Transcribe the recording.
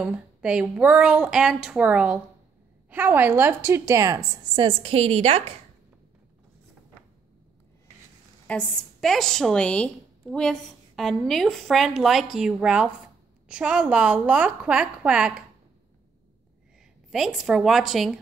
They whirl and twirl. How I love to dance, says Katy Duck. Especially with a new friend like you, Ralph. Tra-la-la, quack, quack. Thanks for watching.